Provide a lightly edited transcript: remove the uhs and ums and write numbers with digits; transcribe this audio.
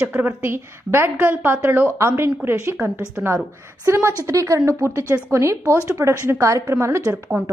చక్రవర్తి bad girl పాత్రలో అమ్రీన్ ఖురేషి కనిపిస్తున్నారు. Cinema చిత్రీకరణను పూర్తి చేసుకుని పోస్ట్ ప్రొడక్షన్ కార్యక్రమాలను జరుపుకుంటున్నారు.